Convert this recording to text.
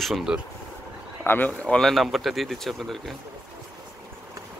সুন্দর। আমি অনলাইন নাম্বারটা দিয়ে দিচ্ছি আপনাদেরকে।